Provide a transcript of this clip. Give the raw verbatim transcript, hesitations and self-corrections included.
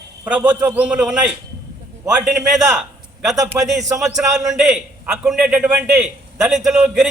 ప్రభుత్వ భూములు ఉన్నాయి. వాటిని మీద గత పది సంవత్సరాల నుండి అక్కడుండేటటువంటి దళితులు, గిరి.